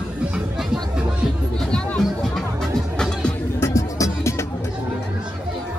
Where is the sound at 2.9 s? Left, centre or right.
Centre.